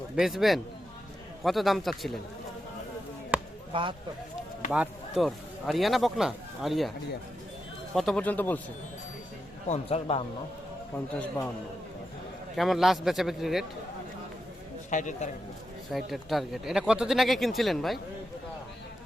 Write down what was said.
বেচবেন? কত দাম চাচ্ছিলেন? 72। 72। আরিয়া না বকনা? আরিয়া। কত পর্যন্ত বলছে? 50 52। 50 52। কেমন লাস্ট বেচা বিক্রি রেট? 60-এর টার্গেট। 60-এর টার্গেট। এটা কতদিন আগে কিনছিলেন ভাই?